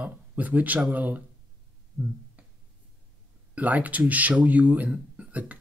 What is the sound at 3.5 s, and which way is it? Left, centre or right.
Speech, right.